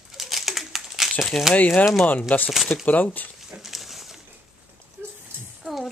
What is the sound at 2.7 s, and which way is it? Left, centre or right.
Speech, left.